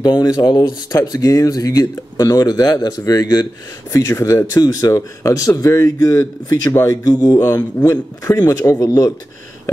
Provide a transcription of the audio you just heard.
Bonus, all those types of games. If you get annoyed with that, that's a very good feature for that too. So just a very good feature by Google. Went pretty much overlooked.